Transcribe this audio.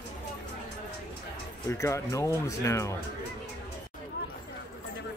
We've got gnomes now.